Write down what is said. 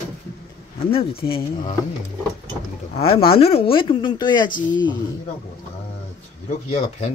안 넣어도 돼. 아니. 아, 마늘은 위에 둥둥 떠야지. 아니라고. 아, 참, 이렇게 얘가 배.